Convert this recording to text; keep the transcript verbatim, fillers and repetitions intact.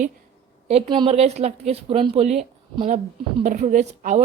एक नंबर गाईस लागते गाईस पुरणपोळी, मला भरपूर गाईस आवड.